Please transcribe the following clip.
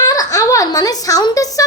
Hour মানে সাউন্ডের।